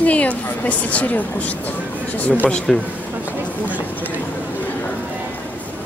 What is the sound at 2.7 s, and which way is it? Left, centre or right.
Speech, centre.